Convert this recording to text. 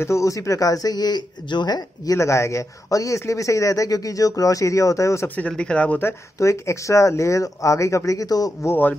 तो उसी प्रकार से ये जो है ये लगाया गया है। और ये इसलिए भी सही रहता है क्योंकि जो क्रॉच एरिया होता है वो सबसे जल्दी ख़राब होता है, तो एक एक्स्ट्रा लेयर आ गई कपड़े की तो वो और।